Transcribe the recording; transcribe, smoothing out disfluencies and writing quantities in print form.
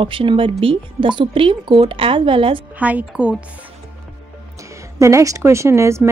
Option number B, the Supreme Court as well as High Courts. The next question is,